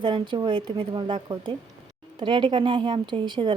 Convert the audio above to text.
शेजाऱ्यांची होळी तुम्ही तुम्हाला दाखवते. तर या ठिकाणी आहे आमच्या ही शेजार.